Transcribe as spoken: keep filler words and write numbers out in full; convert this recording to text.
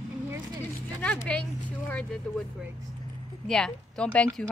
And here's the Just do not bang too hard that the wood breaks. Yeah, don't bang too hard.